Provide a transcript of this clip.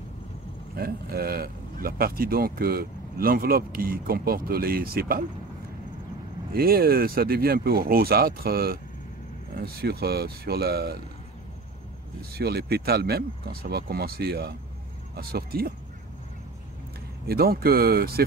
Hein, la partie donc, l'enveloppe qui comporte les sépales. Et ça devient un peu rosâtre sur les pétales même, quand ça va commencer à sortir. Et donc, ces